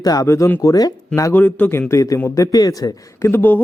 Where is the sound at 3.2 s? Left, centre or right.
Left.